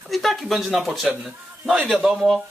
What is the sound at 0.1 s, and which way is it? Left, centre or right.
A man's voice, centre.